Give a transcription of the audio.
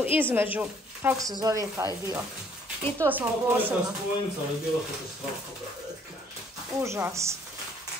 Između, kako se zove taj dio? I to smo posebno. Spojnica, ali je bilo katastrofa, da ti kažem. Užas.